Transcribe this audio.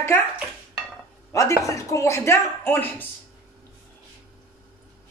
هكا غادي نزيد لكم وحده ونحبس.